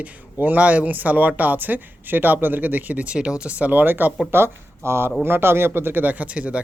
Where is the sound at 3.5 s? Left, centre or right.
Right.